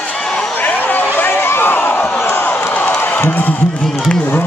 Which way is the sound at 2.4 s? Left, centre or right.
Left.